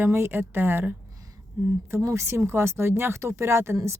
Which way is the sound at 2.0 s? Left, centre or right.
Right.